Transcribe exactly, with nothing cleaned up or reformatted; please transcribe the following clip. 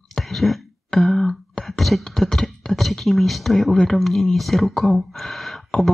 Takže uh, ta třetí, to tři, to třetí místo je uvědomění si rukou obou.